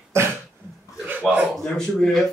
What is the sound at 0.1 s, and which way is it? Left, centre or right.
Cough, right.